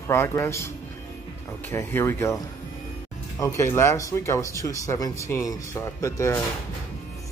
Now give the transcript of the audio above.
Progress. Okay, here we go. Okay, last week I was 217, so I put the